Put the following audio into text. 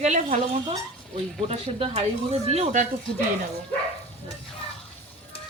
গেলে ভালো মতো ওই গোটা সেদ্ধ হাঁড়ির মধ্যে দিয়ে ওটা একটু ফুটিয়ে নেব।